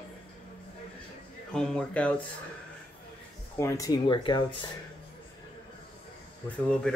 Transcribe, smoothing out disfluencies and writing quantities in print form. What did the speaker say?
Home workouts, quarantine workouts, with a little bit